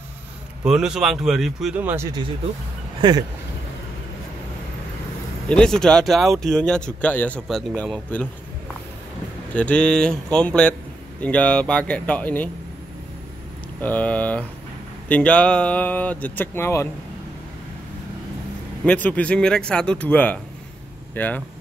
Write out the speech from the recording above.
Bonus uang 2000 itu masih di situ. Ini sudah ada audionya juga ya Sobat Timia Mobil. Jadi komplit, tinggal pakai tok ini. Tinggal jejek mawon. Mitsubishi Mirage 12 ya.